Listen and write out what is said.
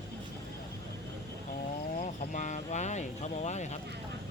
อ๋อเขามาไหว้เขามาไหว้ครับ